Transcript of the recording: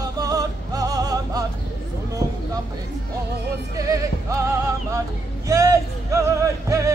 Կամար, կամար, զուլուն կապեց ոսկե կամար, ես։